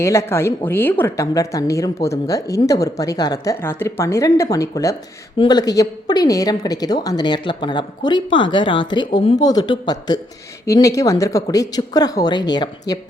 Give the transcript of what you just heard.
ஏலக்காயும் ஒரே ஒரு டம்ளர் தண்ணீரும் போதுங்க. இந்த ஒரு பரிகாரத்தை ராத்திரி 12 மணிக்குள்ளே உங்களுக்கு எப்படி நேரம் கிடைக்குதோ அந்த நேரத்தில் பண்ணலாம். குறிப்பாக ராத்திரி 9 to 10 இன்றைக்கி வந்திருக்கக்கூடிய சுக்கிரஹோரை நேரம்.